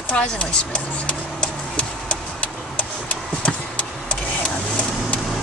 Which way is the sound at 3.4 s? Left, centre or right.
Centre.